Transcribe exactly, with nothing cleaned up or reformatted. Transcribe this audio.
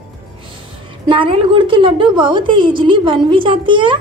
नारियल गुड़ की लड्डू बहुत ही इजीली बन भी जाती है।